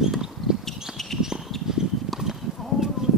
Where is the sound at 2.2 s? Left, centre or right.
Centre.